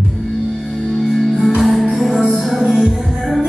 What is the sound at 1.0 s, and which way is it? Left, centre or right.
Music, centre.